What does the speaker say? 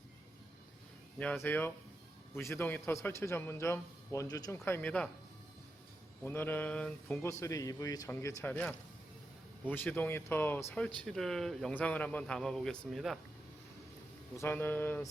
안녕하세요. 무시동 히터 설치 전문점 원주 쭌카입니다. 오늘은 봉고3 EV 전기 차량 무시동 히터 설치를 영상을 한번 담아 보겠습니다. 우선은